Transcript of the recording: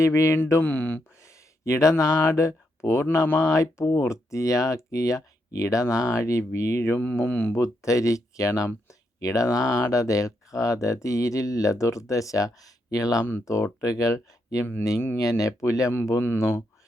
വീണ്ടും ഇടനാട് പൂർണ്ണമായി പൂർത്തിയാക്കിയ ഇടനാഴി വീഴും മുമ്പുദ്ധരിക്കണം. ഇടനാടതേൽക്കാതെ തീരില്ല ദുർദശ. ഇളം തോട്ടുകൾ ഇന്നിങ്ങനെ പുലമ്പുന്നു.